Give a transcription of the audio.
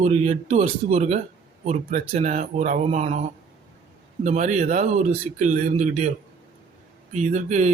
ஒரு 8 வருஷத்துக்கு ஒருக்க ஒரு பிரச்சனை, ஒரு அவமானம், இந்த மாதிரி ஏதாவது ஒரு சிக்கல் இருந்துக்கிட்டே இருக்கும். இப்போ இதற்கு.